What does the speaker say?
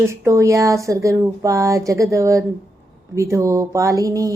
દૃષ્ટો યા સર્ગરૂપા જગદવિધો પાલિની.